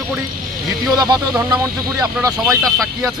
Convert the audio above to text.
করি, দ্বিতীয় দফাতেও ধর্ণামঞ্চ করি, আপনারা সবাই তার সাক্ষী আছেন।